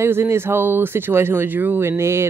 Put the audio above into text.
They was in this whole situation with Drew and Ned.